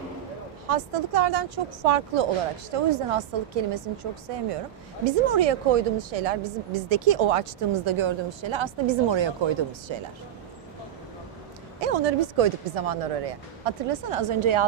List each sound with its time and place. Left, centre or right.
0.7 s a woman's voice: right
11.8 s a woman's voice: right